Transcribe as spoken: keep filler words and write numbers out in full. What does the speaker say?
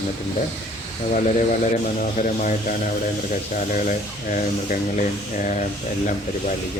വന്നിട്ടുണ്ട്. വളരെ വളരെ മനോഹരമായിട്ടാണ് അവിടെ മൃഗശാലകൾ മൃഗങ്ങളെയും എല്ലാം പരിപാലിക്കുന്നത്.